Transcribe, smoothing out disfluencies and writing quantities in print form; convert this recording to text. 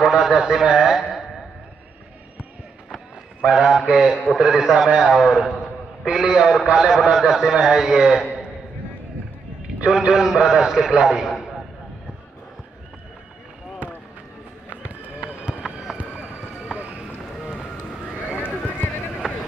Border Jersey में है मैदान के उत्तरी दिशा में, और पीली और काले बॉर्डर जर्सी में है ये चुनचुन ब्रदर्स के खिलाड़ी।